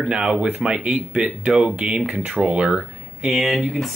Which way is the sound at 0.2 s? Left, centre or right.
Centre.